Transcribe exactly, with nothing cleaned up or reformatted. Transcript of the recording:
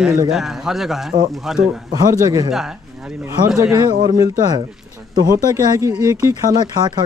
मिलेगा। हर जगह है, तो हर जगह है, हर जगह है और मिलता है। तो होता क्या है कि एक ही खाना खा खा।